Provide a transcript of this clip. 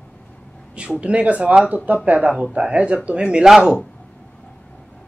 छूटने का सवाल तो तब पैदा होता है जब तुम्हें मिला हो।